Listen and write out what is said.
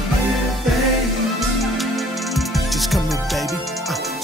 Just come here, baby.